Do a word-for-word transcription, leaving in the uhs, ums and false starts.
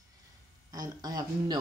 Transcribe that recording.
And I have no